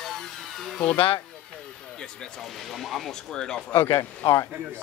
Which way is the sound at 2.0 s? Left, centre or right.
Centre.